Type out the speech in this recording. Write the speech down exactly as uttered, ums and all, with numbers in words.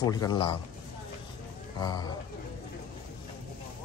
Hi kan lang. Ah.